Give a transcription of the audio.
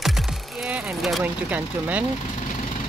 Yeah, and we are going to Cantonment.